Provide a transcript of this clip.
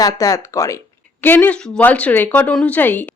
যাতায়াত করে। Guinness world record অনুযায়ী।